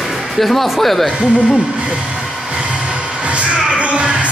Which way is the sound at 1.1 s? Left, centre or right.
Right.